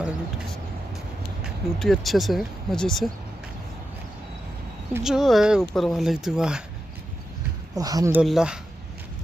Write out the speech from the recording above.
Duty अच्छे से है, मज़े से जो है ऊपर वाले की दुआ है, अल्हम्दुलिल्लाह।